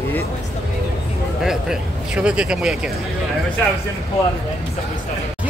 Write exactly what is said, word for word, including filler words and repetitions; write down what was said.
Peraí, peraí. Deixa eu ver o que que a mulher quer. I was, I was gonna pull out of the.